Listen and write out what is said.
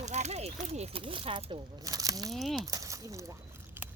ว่านางเอกคนนี้สิมีค่าตัวบ่นะ นี่ อีหลีว่ะ